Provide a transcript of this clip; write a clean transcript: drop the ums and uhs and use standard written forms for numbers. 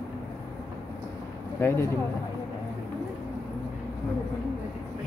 Kayaknya di.